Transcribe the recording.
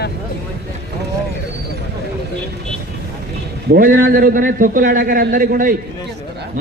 భోజనాలు జరుగుతున్నాయి. తొక్కులాడాకర అందరికీ ఉన్నాయి.